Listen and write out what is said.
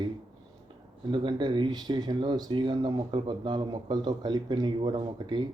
ఎందుకంటే రిజిస్ట్రేషన్లో శ్రీగంధం మొక్కలు 14 మొక్కలతో కలిపి ఇవ్వడం ఒకటి.